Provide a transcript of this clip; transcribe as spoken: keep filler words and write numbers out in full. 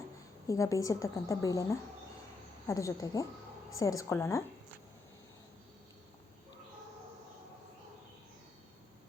ಈಗ ಬೇಯಿಸಿರ್ತಕ್ಕಂಥ ಬೇಳೆನ ಅದ್ರ ಜೊತೆಗೆ ಸೇರಿಸ್ಕೊಳ್ಳೋಣ.